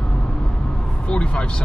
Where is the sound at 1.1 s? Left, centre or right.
Left.